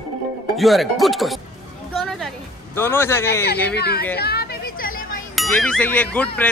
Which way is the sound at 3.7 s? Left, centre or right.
Left.